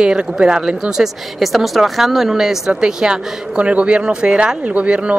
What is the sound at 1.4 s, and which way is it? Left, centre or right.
A woman's voice, centre.